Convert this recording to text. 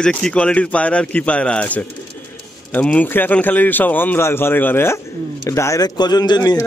যে কি কোয়ালিটির পায়রা আর কি পায়রা আছে। মুখে এখন খালি সব অন্ধ্রা ঘরে ঘরে, হ্যাঁ ডাইরেক্ট কজন যে নিয়ে।